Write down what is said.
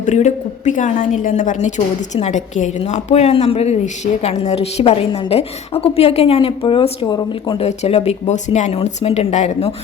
ഗബ്രിയുടെ കുപ്പി കാണാനില്ലെന്ന് പറഞ്ഞ് ചോദിച്ച് നടക്കുകയായിരുന്നു. അപ്പോഴാണ് നമ്മൾ ഋഷിയെ കാണുന്നത്. ഋഷി പറയുന്നുണ്ട്, ആ കുപ്പിയൊക്കെ ഞാൻ എപ്പോഴോ സ്റ്റോർ റൂമിൽ കൊണ്ടുവച്ചല്ലോ, ബിഗ് ബോസിന്റെ അനൗൺസ്മെൻറ്റ് ഉണ്ടായിരുന്നു.